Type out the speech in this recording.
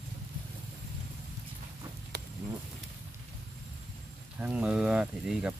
Tháng mưa thì đi gặp